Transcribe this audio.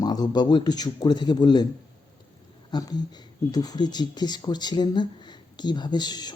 মাধববাবু একটু চুপ করে থেকে বললেন, আপনি দুপুরে জিজ্ঞেস করছিলেন না কিভাবে?